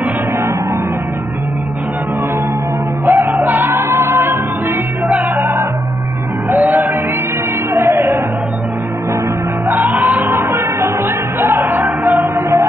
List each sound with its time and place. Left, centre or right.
3.1 s music: right
7.7 s music: right
9.8 s music: right
12.2 s music: right